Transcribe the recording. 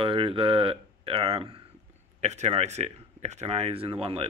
The F10A is in the 1 litre.